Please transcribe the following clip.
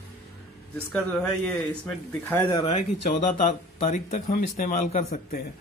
जिसका जो है ये इसमें दिखाया जा रहा है कि 14 तारीख तक हम इस्तेमाल कर सकते हैं।